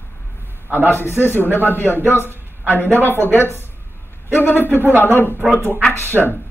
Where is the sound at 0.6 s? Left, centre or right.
Right.